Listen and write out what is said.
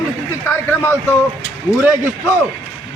సాంస్కృతిక కార్యక్రమాలతో ఊరేగిస్తూ.